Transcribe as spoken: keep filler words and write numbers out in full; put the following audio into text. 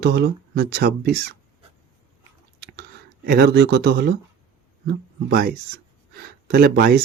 হলো না ছাব্বিশ, এগারো দুই কত হলো না বাইশ। তাহলে বাইশ।